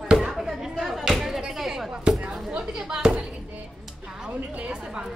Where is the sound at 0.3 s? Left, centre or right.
Centre.